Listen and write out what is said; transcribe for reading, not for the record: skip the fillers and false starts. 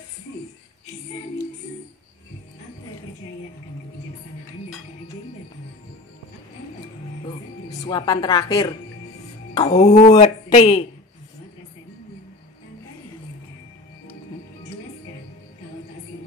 Aqua percaya akan kebijaksanaan dan keajaiban alam. Suapan terakhir. Gede. Aqua terasa dingin tanpa didinginkan. Jelaskan kalau tak.